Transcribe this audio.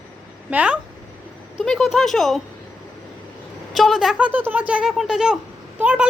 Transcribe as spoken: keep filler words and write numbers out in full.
ম্যাও, তুমি কোথায় শো? চলো দেখাও তো তোমার জায়গা কোনটা, যাও তোমার।